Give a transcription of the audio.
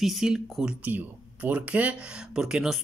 Difícil cultivo. ¿Por qué? Porque nos